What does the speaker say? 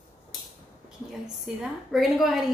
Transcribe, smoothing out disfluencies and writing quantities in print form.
Can you guys see that? We're gonna go ahead and